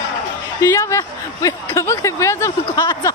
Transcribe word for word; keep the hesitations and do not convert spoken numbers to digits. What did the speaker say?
你要不要？不要，可不可以不要这么夸张？